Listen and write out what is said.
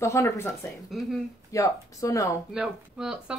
The 100% same. Mm-hmm. Yep. So no. Nope. Well, some